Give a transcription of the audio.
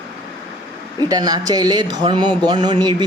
এটা না চাইলে ধর্ম বর্ণ নির্বিশেষে।